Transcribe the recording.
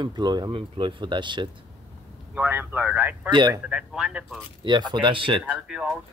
Employed. I'm employed for that shit. You are employed, right? Perfect. Yeah. So that's wonderful. Yeah, for that shit. We can help you out.